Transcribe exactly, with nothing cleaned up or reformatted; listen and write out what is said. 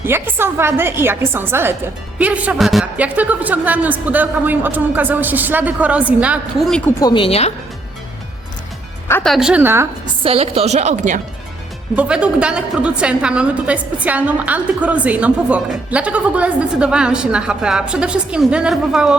Jakie są wady i jakie są zalety? Pierwsza wada. Jak tylko wyciągnęłam ją z pudełka, moim oczom ukazały się ślady korozji na tłumiku płomienia, a także na selektorze ognia. Bo według danych producenta mamy tutaj specjalną antykorozyjną powłokę. Dlaczego w ogóle zdecydowałam się na H P A? Przede wszystkim denerwowało